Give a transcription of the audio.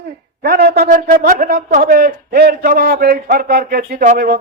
কেন তাদেরকে মাঠে নামতে হবে? এর জবাব এই সরকারকে দিতে হবে।